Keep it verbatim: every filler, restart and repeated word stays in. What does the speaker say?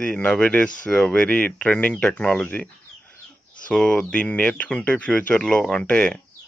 Nowadays very trending technology. So దీన్ని నేర్చుకుంటే ఫ్యూచర్లో అంటే.